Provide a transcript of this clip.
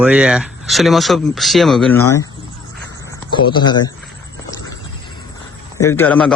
এয়া চলি মই চব CM হৈ গ'ল নহয়, ঘৰতে থাকে। এইটো আমাৰ।